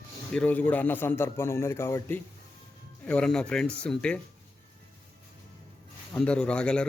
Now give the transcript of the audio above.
ఈరోజు కూడా అన్న సంతర్పణ ఉన్నది కాబట్టి ఎవరన్నా ఫ్రెండ్స్ ఉంటే అందరూ రాగలరు.